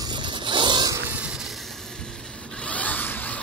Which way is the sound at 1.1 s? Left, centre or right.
Centre.